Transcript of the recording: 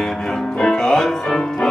A tocar junto.